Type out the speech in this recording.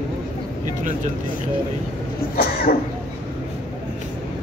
اتنا جلدی خیر ہے۔